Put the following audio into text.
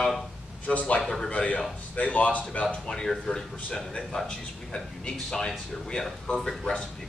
Just like everybody else. They lost about 20 or 30%, and they thought, geez, we had unique science here. We had a perfect recipe.